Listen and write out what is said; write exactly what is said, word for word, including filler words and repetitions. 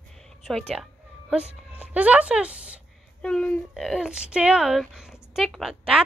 It's right there. There's, there's also um, still stick, but that.